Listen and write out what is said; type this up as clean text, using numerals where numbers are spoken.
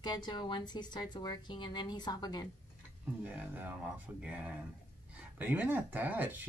Schedule once he starts working, and then he's off again. Yeah, then I'm off again. But even at that,